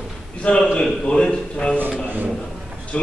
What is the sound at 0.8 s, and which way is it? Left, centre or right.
Speech, centre.